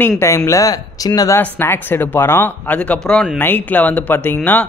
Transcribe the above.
Evening டைமில் சின்னதாக snacks எடுப்பாராம். அதுக்கப்புறம் நைட்டில் வந்து பார்த்திங்கன்னா.